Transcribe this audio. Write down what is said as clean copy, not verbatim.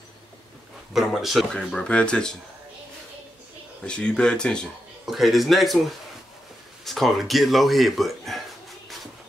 But I'm about to show you. Okay, bro, pay attention. Make sure you pay attention. Okay, this next one, it's called a get low headbutt.